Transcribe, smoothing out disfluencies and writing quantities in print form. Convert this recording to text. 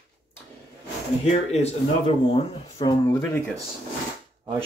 And here is another one from Leviticus. I